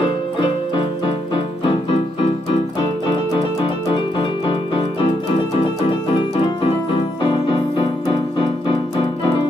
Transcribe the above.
(no speech)